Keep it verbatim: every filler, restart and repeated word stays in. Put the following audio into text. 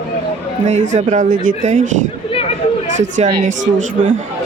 В неї забрали дітей соціальні служби.